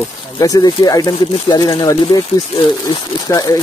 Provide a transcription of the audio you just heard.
वैसे देखिए आइटम कितनी प्यारी रहने वाली है। एक पीस इसका।